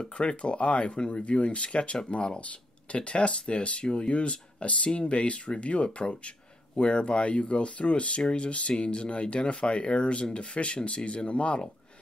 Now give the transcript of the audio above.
A critical eye when reviewing SketchUp models. To test this, you will use a scene-based review approach, whereby you go through a series of scenes and identify errors and deficiencies in a model.